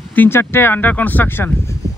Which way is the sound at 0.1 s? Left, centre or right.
Centre.